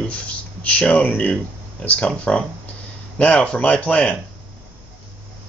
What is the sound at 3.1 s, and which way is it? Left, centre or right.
Speech, centre.